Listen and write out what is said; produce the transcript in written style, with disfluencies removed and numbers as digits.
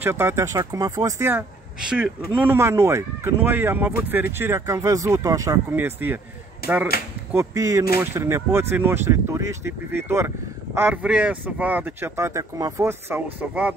Cetatea așa cum a fost ea și nu numai noi, că noi am avut fericirea că am văzut-o așa cum este ea, dar copiii noștri, nepoții noștri, turiștii pe viitor ar vrea să vadă cetatea cum a fost sau să o vadă.